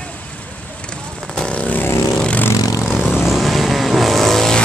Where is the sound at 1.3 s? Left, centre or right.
Centre.